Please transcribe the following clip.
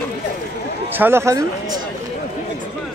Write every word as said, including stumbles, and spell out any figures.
شحال اخالي؟